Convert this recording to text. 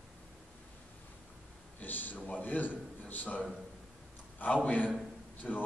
And she said, what is it? And so I went to the